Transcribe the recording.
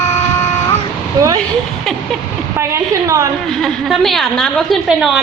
โอ๊ย ไปงั้นขึ้นนอน ถ้าไม่อาบน้ำก็ขึ้นไปนอน